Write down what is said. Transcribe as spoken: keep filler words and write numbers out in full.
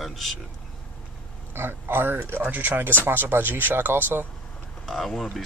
Kinds of shit. Aren't, aren't, aren't you trying to get sponsored by G-Shock also? I want to be.